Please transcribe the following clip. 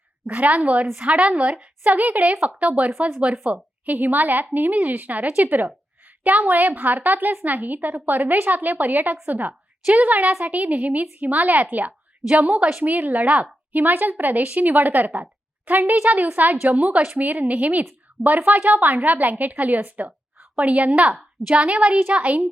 घरांवर, झाडांवर सगळीकडे फक्त बर्फच बर्फ हे हिमालयात नेहमीच दिसणारं चित्र. त्यामुळे भारतातलेच नाही तर परदेशातले पर्यटक सुद्धा चिल करण्यासाठी नेहमीच हिमालयातल्या जम्मू काश्मीर, लडाख, हिमाचल प्रदेशची निवड करतात. थंडीच्या दिवसात जम्मू काश्मीर नेहमीच बर्फाच्या पांढऱ्या ब्लँकेट खाली असतं. पण यंदा जानेवारीच्या ऐन